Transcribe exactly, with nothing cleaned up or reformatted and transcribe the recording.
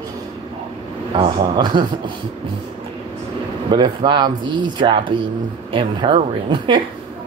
Uh-huh. But if Mom's eavesdropping in her room.